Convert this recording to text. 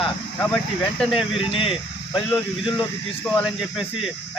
కాబట్టి వెంటనే వీరిని పనిలోకి విధుల్లోకి తీసుకోవాలని చెప్పేసి.